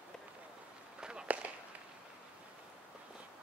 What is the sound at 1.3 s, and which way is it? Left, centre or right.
Firecracker, right.